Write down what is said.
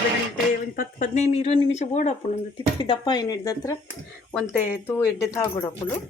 ಗಂಟೆ ಒಂದು 10, 15, 20 ನಿಮಿಷ ಬೋಡಪ್ಪುಂಡು. ಒಂದು ತಿಪ್ಪಿ ದಪ್ಪ ಏನಿಡ್ದತ್ರ ಒಂತೆ ತೂ ಎಡ್ಡೆ ತಾಗೊಡಪ್ಪುಂಡು.